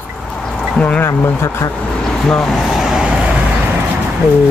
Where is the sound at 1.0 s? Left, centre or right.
Left.